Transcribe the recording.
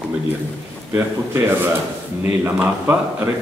Come dire, per poter nella mappa.